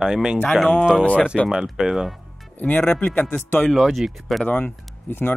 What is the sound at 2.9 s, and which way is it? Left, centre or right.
Speech, left.